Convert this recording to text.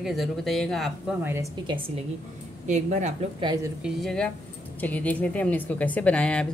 ज़रूर बताइएगा आपको हमारी रेसिपी कैसी लगी। एक बार आप लोग ट्राई ज़रूर कीजिएगा। चलिए देख लेते हैं हमने इसको कैसे बनाया है।